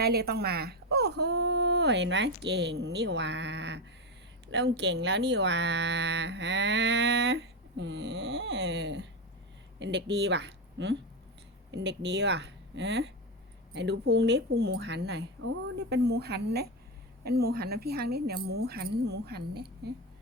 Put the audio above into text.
เรียกต้องมา โอ้โห เห็นไหมเก่งนี่หว่า เริ่มเก่งแล้วนี่หว่าฮะ เป็นเด็กดีว่ะ เป็นเด็กดีว่ะฮะ ไหนดูพุงดิพุงหมูหันหน่อย โอ้ นี่เป็นหมูหันนะ เป็นหมูหันนะพี่ฮังนี่เนี่ยหมูหันหมูหันเนี่ยฮะ